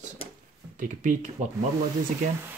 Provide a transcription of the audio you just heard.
Take a peek what model it is again.